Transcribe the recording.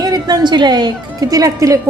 रितनान शिलाई किती लागतील?